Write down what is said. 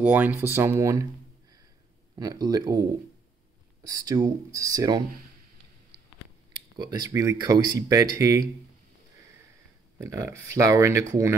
Wine for someone, and a little stool to sit on. Got this really cozy bed here, and a flower in the corner.